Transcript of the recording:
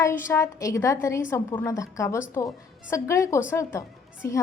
आयुष्यात एकदा तरी संपूर्ण धक्का बसतो, सगळे कोसळतं. सिंह.